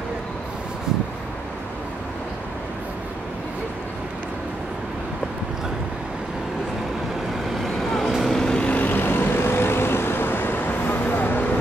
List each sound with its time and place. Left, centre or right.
7.5 s vehicle: centre
8.5 s vehicle: left